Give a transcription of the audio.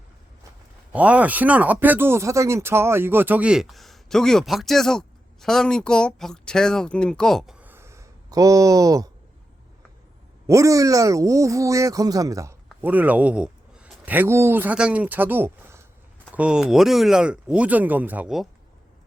아, 신한 앞에도 사장님 차 이거 저기요, 박재석 사장님 거, 박재석님 거, 그 월요일날 오후에 검사합니다. 월요일날 오후. 대구 사장님 차도 그 월요일날 오전 검사고.